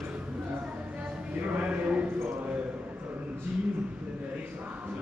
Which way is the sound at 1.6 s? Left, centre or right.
Right.